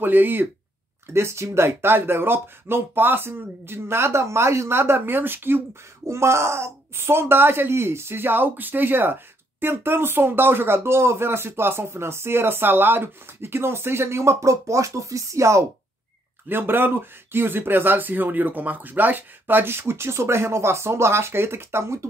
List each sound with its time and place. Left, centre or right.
0.0 s speech: right
1.1 s speech: right
6.0 s speech: right
16.4 s speech: right